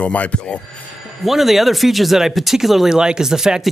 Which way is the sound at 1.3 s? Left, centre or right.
Centre.